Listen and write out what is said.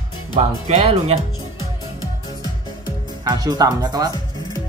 Vàng chóe luôn nha. Hàng sưu tầm nha các bác.